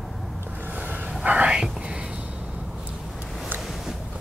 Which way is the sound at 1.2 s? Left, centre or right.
Right.